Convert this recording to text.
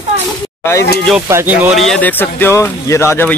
Guys ये जो packing हो रही है देख सकते हो, ये राजा भैया।